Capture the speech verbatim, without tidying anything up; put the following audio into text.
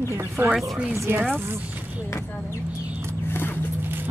Four three zero.